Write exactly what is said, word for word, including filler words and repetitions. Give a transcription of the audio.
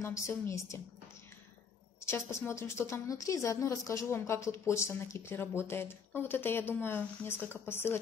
Нам все вместе. Сейчас посмотрим, что там внутри. Заодно расскажу вам, как тут почта на Кипре работает. Ну вот это, я думаю, несколько посылочек.